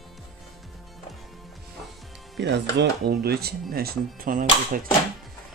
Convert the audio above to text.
Biraz zor olduğu için ben şimdi tornavida takacağım.